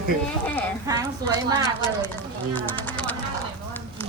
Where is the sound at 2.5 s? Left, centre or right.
Centre.